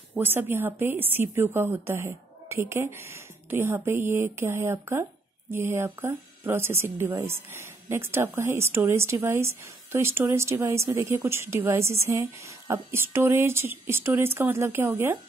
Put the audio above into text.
वो सब यहाँ पे सीपीयू का होता है, ठीक है। तो यहाँ पे ये क्या है आपका, ये है आपका processing device. Next आपका है स्टोरेज डिवाइस। तो स्टोरेज डिवाइस में देखिए कुछ डिवाइसेस हैं। अब स्टोरेज का मतलब क्या हो गया?